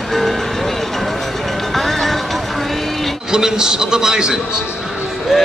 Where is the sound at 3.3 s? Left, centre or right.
Centre.